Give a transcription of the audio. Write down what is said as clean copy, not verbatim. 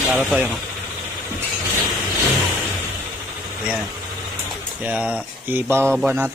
Lalo to yun. Ayan. Kaya ibababa natin.